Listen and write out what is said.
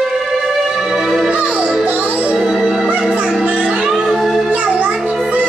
Hey, Dave, what's the matter? You look